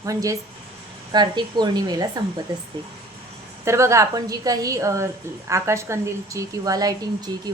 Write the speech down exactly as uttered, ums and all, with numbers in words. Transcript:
म्हणजेच कार्तिक पौर्णिमेला संपत असते. तर बघा, आपण जी काही आकाशकंदीलची किंवा लायटिंगची किंवा.